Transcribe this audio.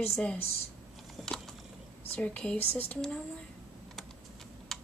Is this? Is there a cave system down there?